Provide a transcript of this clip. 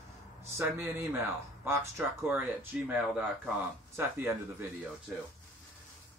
Send me an email, boxtruckcorey@gmail.com. It's at the end of the video too.